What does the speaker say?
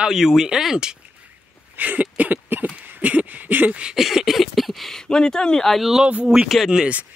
How you will end. When you tell me I love wickedness.